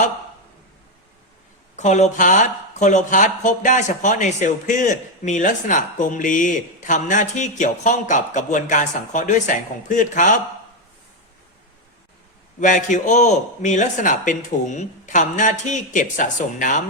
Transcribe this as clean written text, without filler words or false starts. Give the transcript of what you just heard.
คลอโรพลาสต์คลอโรพลาสต์พบได้เฉพาะในเซลล์พืช มีลักษณะกลมรีทำหน้าที่เกี่ยวข้องกับกระบวนการสังเคราะห์ด้วยแสงของพืชครับ แวคิวโอมีลักษณะเป็นถุง ทำหน้าที่เก็บสะสมน้ำ